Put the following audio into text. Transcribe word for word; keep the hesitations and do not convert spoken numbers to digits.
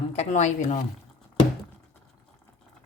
จักหน่อยพี่น้อง